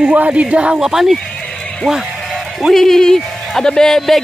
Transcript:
Wadidaw, apa nih? Wah, wih, ada bebek.